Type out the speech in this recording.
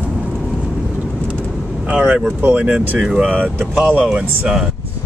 All right, we're pulling into DePalo and Sons.